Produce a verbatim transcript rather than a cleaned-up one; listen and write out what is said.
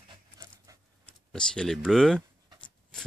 Le ciel est bleu. Il fait